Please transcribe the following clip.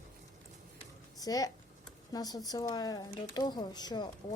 Це нас відсилає до того, що.